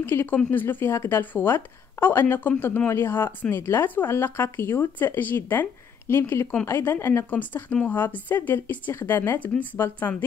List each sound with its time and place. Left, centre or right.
0.0 s speech: left
7.2 s speech: left